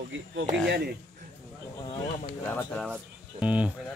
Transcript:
Pogi yan eh. Salamat, salamat.